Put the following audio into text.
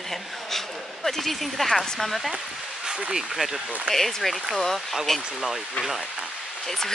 Him. What did you think of the house, Mama Bear? Pretty incredible. It is really cool. I want a library like that. It's